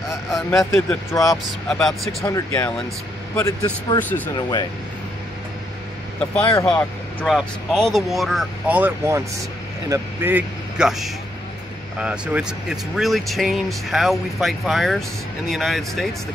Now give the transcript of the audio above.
A method that drops about 600 gallons, but it disperses in a way. The Firehawk drops all the water all at once in a big gush. So it's really changed how we fight fires in the United States.